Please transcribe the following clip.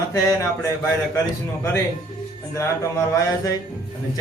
માથે ને આપણે બહાર કરિશ્મો કરી અંદર આંટો મારવા આવ્યા છે અને.